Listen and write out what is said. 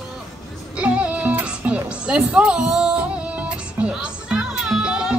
Let's go.